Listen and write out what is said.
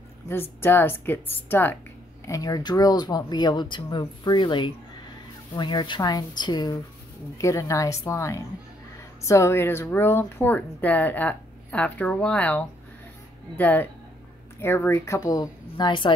This dust gets stuck and your drills won't be able to move freely when you're trying to get a nice line. So it is real important that after a while that every couple nice